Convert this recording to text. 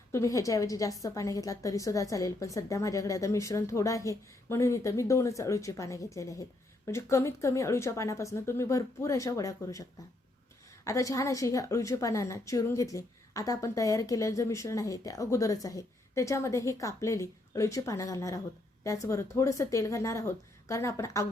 तुम्ही ह्याच्याऐवजी जास्त पानं घेतलात तरीसुद्धा चालेल, पण सध्या माझ्याकडे आता मिश्रण थोडं आहे म्हणून इथं मी दोनच अळूची पानं घेतलेली आहेत. म्हणजे कमीत कमी अळूच्या पानापासून तुम्ही भरपूर अशा वड्या करू शकता. आता छान अशी ह्या अळूच्या पानांना चिरून घेतली. आता आपण तयार केलेलं जे मिश्रण आहे ते अगोदरच आहे, त्याच्यामध्ये ही कापलेली अळूची पानं घालणार आहोत. त्याचबरोबर थोडंसं तेल घालणार आहोत, कारण आपण